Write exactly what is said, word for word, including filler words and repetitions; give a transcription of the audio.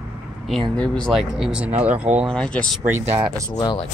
And it was like, it was another hole, and I just sprayed that as well, like.